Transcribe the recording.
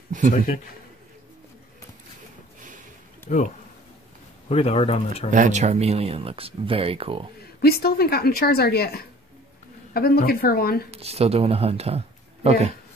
Psychic. Ooh. Look at the art on the Charmeleon. That Charmeleon looks very cool. We still haven't gotten Charizard yet. I've been looking for one. Still doing a hunt, huh? Okay. Yeah.